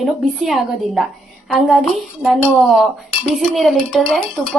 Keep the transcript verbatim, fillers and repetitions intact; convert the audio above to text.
ಏನು ಬಿಸಿ ಆಗೋದಿಲ್ಲ. ಹಂಗಾಗಿ ನಾನು ಬಿಸಿ ನೀರಲ್ಲಿ ಇಟ್ಟರೆ ತುಪ್ಪ.